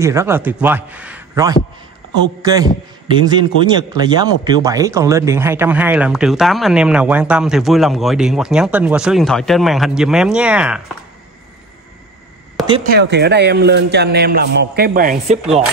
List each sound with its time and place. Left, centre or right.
0.0 s a man's voice: centre
12.6 s speech: centre
12.9 s speech: right